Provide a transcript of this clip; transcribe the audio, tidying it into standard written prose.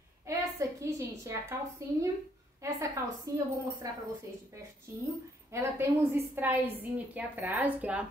Essa aqui, gente, é a calcinha. Essa calcinha eu vou mostrar pra vocês de pertinho. Ela tem uns straizinhos aqui atrás, que ó.